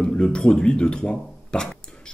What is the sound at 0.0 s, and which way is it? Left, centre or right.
Speech, centre.